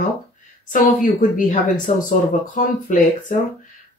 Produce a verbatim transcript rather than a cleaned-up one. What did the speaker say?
Up. Some of you could be having some sort of a conflict.